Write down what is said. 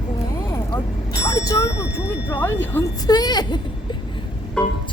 왜? 아, 팔이 짧아. 저기 라인이 안 돼.